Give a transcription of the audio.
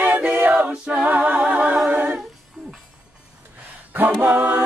In the ocean. Come on.